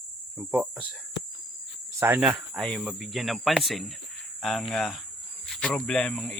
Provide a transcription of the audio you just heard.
Yun po. Sana ay mabigyan ng pansin ang problemang.